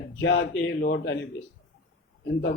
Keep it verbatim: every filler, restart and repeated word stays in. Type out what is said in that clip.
మధ్యాకే లోటు అనిపిస్తుంది. ఎంత.